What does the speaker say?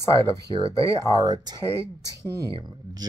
Side of here, they are a tag team.